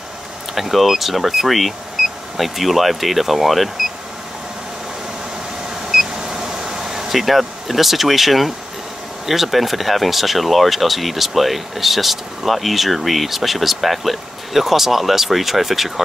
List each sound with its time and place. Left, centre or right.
0.6 s speech: centre
6.1 s vehicle: centre
7.2 s speech: centre